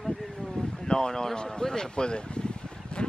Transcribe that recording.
No, no, no, no, no se puede.